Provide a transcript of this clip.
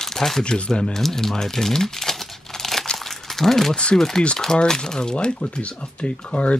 packages them in, in my opinion. All right, let's see what these cards are like, what these update cards